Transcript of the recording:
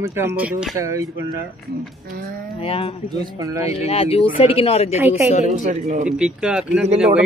Juice അടിക്കുന്ന orange, juice orange. ഇത് പിക്ക് ആക്കുന്ന. പിന്നെ.